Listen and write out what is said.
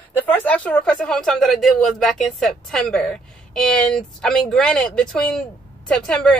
The first actual requested home time that I did was back in September. And I mean, granted, between September